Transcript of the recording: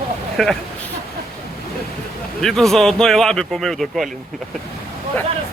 Діду заодно і лаби помив до колін. Зараз.